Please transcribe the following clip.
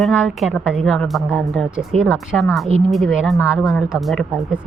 24 క్యారెట్ల 10 గ్రాముల బంగారం ధర వచ్చేసి 1,08,490 రూపాయలకి.